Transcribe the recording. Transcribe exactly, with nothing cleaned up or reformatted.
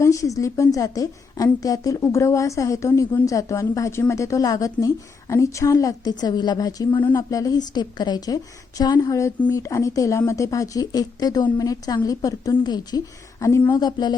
शिजली पण जाते आणि त्यातील उग्रवास आहे तो निघून जातो आणि भाजीमध्ये तो लागत नाही आणि छान लागते चवीला भाजी. म्हणून आपल्याला ही स्टेप करायची आहे. छान हळद, मीठ आणि तेलामध्ये भाजी एक ते दोन मिनिट चांगली परतून घ्यायची आणि मग आपल्याला.